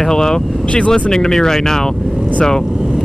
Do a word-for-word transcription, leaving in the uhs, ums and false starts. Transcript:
Hello. She's listening to me right now, so.